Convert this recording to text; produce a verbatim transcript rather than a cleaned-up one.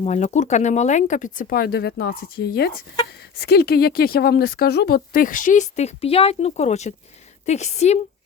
Нормально. Курка не маленька, підсипаю дев'ятнадцять яєць. Скільки яких, я вам не скажу, бо тих шість, тих п'ять, ну, коротше, тих сім.